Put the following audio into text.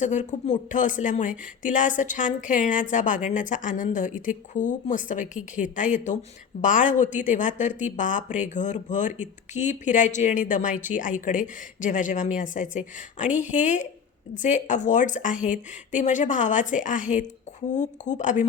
घर खूप मोठं असल्यामुळे तिला असं छान खेळण्याचा, बागडण्याचा आनंद इथे खूप मस्तपैकी घेता येतो. बाळ होती तेव्हा तर ती बाप रे घरभर इतकी फिरायची आणि दमायची आईकडे जेव्हा जेव्हा मी असायचे. आणि हे जे अवॉर्ड्स आहेत ते माझ्या भावाचे आहेत. खूप खूप अभिमान.